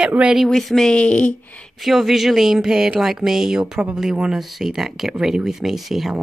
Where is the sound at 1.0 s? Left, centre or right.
Left.